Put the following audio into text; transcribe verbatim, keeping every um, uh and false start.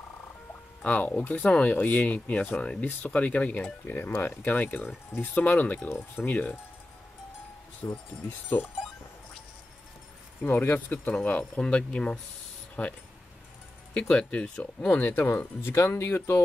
あ、お客様の家に行くにはそうだね。リストから行かなきゃいけないっていうね。まあ、行かないけどね。リストもあるんだけど、ちょっと見る？ちょっと待って、リスト。今俺が作ったのが、こんだけいます。はい。結構やってるでしょ。もうね、多分、時間で言うと、